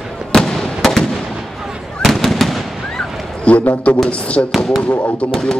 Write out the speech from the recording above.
Jednak to bude střet obou dvou automobilů.